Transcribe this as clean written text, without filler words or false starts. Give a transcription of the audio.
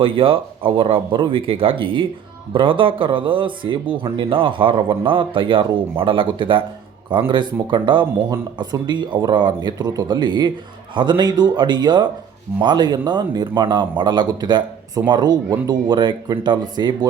ಅವರ ಬರುವಿಕೆಗಾಗಿ ಬೃಹದಾಕಾರದ ಸೇಬು ಹಣ್ಣಿನ ಹಾರವನ್ನು ತಯಾರು ಮಾಡಲಾಗುತ್ತಿದೆ. ಕಾಂಗ್ರೆಸ್ ಮುಖಂಡ ಮೋಹನ್ ಅಸುಂಡಿ ಅವರ ನೇತೃತ್ವದಲ್ಲಿ 15 ಅಡಿಯ ಮಾಲೆಯನ್ನು ನಿರ್ಮಾಣ ಮಾಡಲಾಗುತ್ತಿದೆ. ಸುಮಾರು 1.5 ಕ್ವಿಂಟಾಲ್ ಸೇಬು.